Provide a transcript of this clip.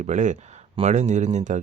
ಬೆಳೆ ಮಳೆ ನೀರಿನಿಂದಾಗಿ.